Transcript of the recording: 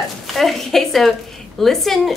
Okay, so listen.